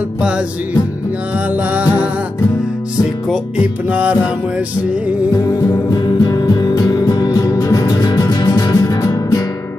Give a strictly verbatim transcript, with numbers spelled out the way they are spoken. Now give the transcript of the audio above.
Αλπάζει, αλλά σήκω υπνάρα μου εσύ.